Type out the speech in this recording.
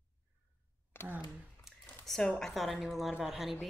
So I thought I knew a lot about honeybee.